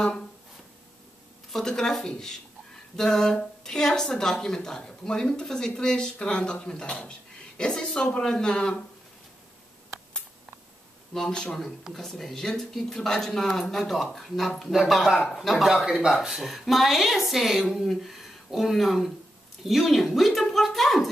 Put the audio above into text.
Fotografias da tersa dokumentáriu. Pamodi mi ta faze três grandi dokumentárius. Es é sobri na longshoreman, N ka sabe, jenti ki trabadja na dock, na barku. Na doka di barku, sin. Ma es é un union muitu inportanti.